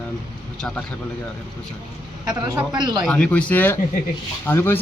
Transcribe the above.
চাটা খাইব লাগে, এরকম কইছে। আমি কইছে।